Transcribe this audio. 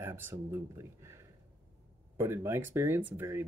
Absolutely. But in my experience, very